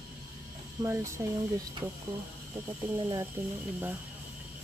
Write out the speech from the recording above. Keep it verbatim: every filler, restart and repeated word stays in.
Malsa yung gusto ko. Teka, tingnan natin yung iba.